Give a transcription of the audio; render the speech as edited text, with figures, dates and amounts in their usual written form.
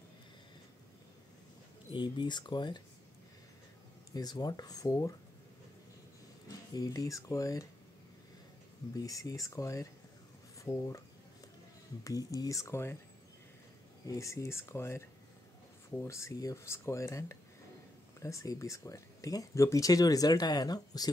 AB square is what? 4 AD square BC square 4 BE square AC square 4 CF square and plus AB square. ठीक है, जो पीछे जो result आया है ना उसी।